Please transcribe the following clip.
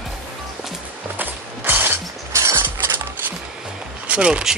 Little